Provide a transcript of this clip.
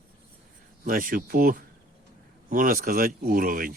На щупу, можна сказати, уровень.